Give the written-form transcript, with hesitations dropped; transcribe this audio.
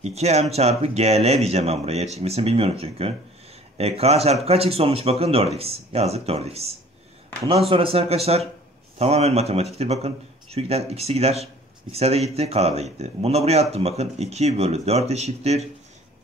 2m çarpı GL diyeceğim ben buraya. Yer çekmesini bilmiyorum çünkü. K çarpı kaç x olmuş bakın 4x. Yazdık 4x. Bundan sonrası arkadaşlar tamamen matematiktir. Bakın şu gider, x'i gider. X'e de gitti, K'lar da gitti. Bunu da buraya attım bakın. 2 bölü 4 eşittir.